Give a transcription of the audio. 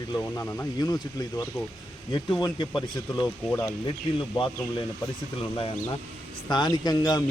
ఉన్నానన్న. యూనివర్సిటీలో ఇదివరకు ఎటువంటి పరిస్థితుల్లో కూడా లెట్రిన్లు, బాత్రూమ్ లేని పరిస్థితులు ఉన్నాయన్న. స్థానికంగా.